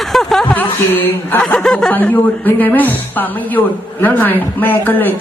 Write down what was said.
จริงๆอ่ะบอกป๋าหยุด เป็นไงแม่ ป๋าไม่หยุด แล้วไง แม่ก็เลย